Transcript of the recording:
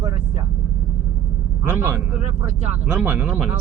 Розтягнемо. Нормально. А там вже протягнемо. Нормально, нормально.